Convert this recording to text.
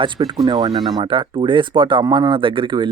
దాచిపెట్టుకునేవాడిని అన్నమాట. 2 డేస్ పాటు అమ్మా నాన్న దగ్గరికి వెళ్ళి.